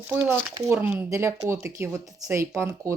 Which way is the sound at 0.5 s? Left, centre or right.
Right.